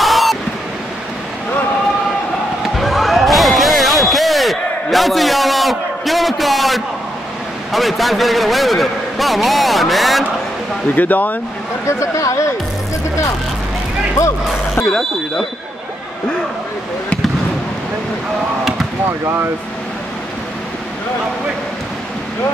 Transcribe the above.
Okay. That's a yellow. Give him a card. How many times is he gonna get away with it? Come on, man. You good, Don? Get the car, hey. Get the car. Oh. Good after you know. Come on, guys.